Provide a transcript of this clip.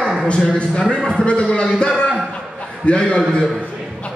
O sea que si te arrimas te meto con la guitarra y ahí va el tema.